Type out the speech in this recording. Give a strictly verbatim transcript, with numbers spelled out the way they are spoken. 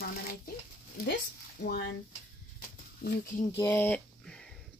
From, and I think this one you can get